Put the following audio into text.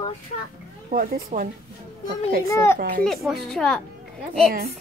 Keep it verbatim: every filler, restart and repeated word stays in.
What, this one? Cupcake Mommy, look, surprise. Lip wash truck. Yeah. It's